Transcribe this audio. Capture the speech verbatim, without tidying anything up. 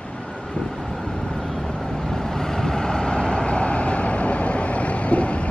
(no speech)